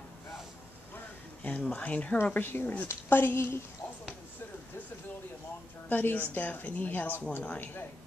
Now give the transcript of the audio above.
And behind her over here is Buddy. Buddy's deaf and he has one eye.